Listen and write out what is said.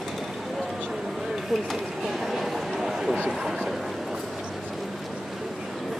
46.6.